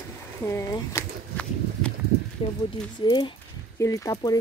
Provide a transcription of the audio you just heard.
É. Eu vou dizer que ele tá por